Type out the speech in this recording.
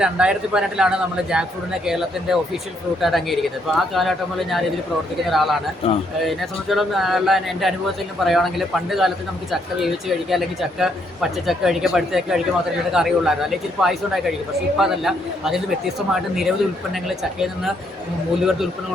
2018-ലാണ് നമ്മൾ ജാക്ക് ഫ്രൂട്ടിനെ കേരളത്തിന്റെ ഒഫീഷ്യൽ ഫ്രൂട്ടായിട്ട് അംഗീകരിക്കുന്നത്. അപ്പോൾ ആ കാലഘട്ടം മുതൽ ഞാൻ ഇതിൽ പ്രവർത്തിക്കുന്ന ഒരാളാണ്. എന്നെ സംബന്ധിച്ചോളം ഉള്ള എന്റെ അനുഭവത്തിൽ നിന്ന് പറയുകയാണെങ്കിൽ, പണ്ട് കാലത്ത് നമുക്ക് ചക്ക വേവിച്ച് കഴിക്കുക, അല്ലെങ്കിൽ ചക്ക പച്ചച്ചക്ക കഴിക്കുക, പഴുത്ത ചക്ക കഴിക്കുക മാത്രമേ ഇതൊക്കെ അറിയുള്ളായിരുന്നു. അല്ലെങ്കിൽ ഇച്ചിരി പായസം ഉണ്ടാക്കി കഴിക്കും. പക്ഷേ ഇപ്പോൾ അതല്ല, അതിൽ നിന്ന് വ്യത്യസ്തമായിട്ട് നിരവധി ഉൽപ്പന്നങ്ങൾ ചക്കയിൽ നിന്ന് മൂല്യവർദ്ധിത ഉൽപ്പന്നങ്ങൾ.